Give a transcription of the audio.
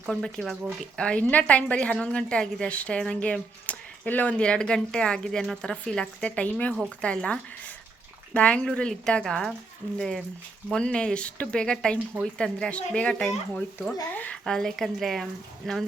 ಮಲ್ಕೊಳ್ಬೇಕು ಇವಾಗ ಹೋಗಿ. ಇನ್ನೂ ಟೈಮ್ ಬರೀ 11 ಗಂಟೆ ಆಗಿದೆ ಅಷ್ಟೇ. ನನಗೆ ಎಲ್ಲೋ ಒಂದು 2 ಗಂಟೆ ಆಗಿದೆ ಅನ್ನೋ ಥರ ಫೀಲ್ ಆಗ್ತಿದೆ. ಟೈಮೇ ಹೋಗ್ತಾ ಇಲ್ಲ. ಬ್ಯಾಂಗ್ಳೂರಲ್ಲಿ ಇದ್ದಾಗ ಅಂದರೆ ಮೊನ್ನೆ ಎಷ್ಟು ಬೇಗ ಟೈಮ್ ಹೋಯ್ತಂದರೆ ಅಷ್ಟು ಬೇಗ ಟೈಮ್ ಹೋಯಿತು. ಲೈಕ್ ಅಂದರೆ ಒಂದು.